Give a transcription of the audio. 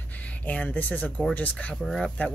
And this is a gorgeous cover-up that